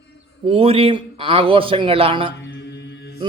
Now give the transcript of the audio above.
പൂരീം ആഘോഷങ്ങളാണ്.